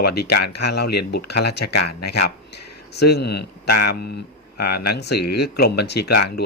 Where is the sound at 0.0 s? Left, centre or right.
Left.